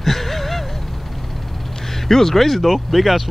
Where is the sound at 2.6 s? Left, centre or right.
Centre.